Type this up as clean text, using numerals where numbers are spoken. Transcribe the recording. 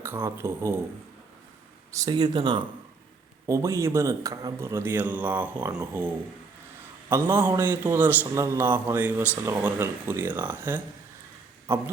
காத்துஹு. சையதுனா உபை இப்னு கஅப் ரலியல்லாஹு அன்ஹு அல்லாஹுடைய தூதர் ஸல்லல்லாஹு அலைஹி வஸல்லம் அவர்கள் கூறியதாக.